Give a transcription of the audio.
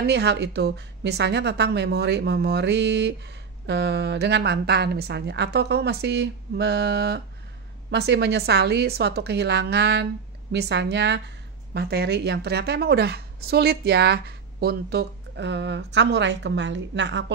Hal itu, misalnya tentang memori-memori dengan mantan misalnya, atau kamu masih menyesali suatu kehilangan, misalnya materi yang ternyata emang udah sulit ya untuk kamu raih kembali. Nah, aku